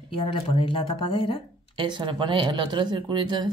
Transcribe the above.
Y ahora le ponéis la tapadera. Eso, le ponéis el otro circulito.